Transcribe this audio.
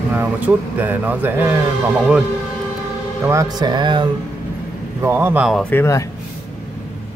Một chút để nó dễ vào mộng hơn. Các bác sẽ gõ vào ở phía bên này.